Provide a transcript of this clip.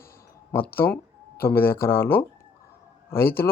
మొత్తం 9 ఎకరాలు. రైతులు.